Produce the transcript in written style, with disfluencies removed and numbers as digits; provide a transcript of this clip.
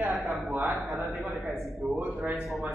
Akan buat, kalau tengok dekat situ, transformasi.